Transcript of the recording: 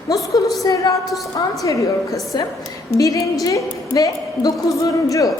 Musculus serratus anterior kası 1. ve 9.